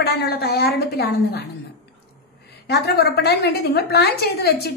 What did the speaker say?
പുറപ്പെടാനുള്ള തയ്യാറെടുപ്പിലാണെന്ന് കാണുന്നു. യാത്ര പുറപ്പെടാൻ വേണ്ടി നിങ്ങൾ പ്ലാൻ ചെയ്ത്.